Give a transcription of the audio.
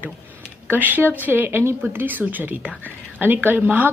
કશ્યપ છે એની પુત્રી સુચરિતા અને મહા.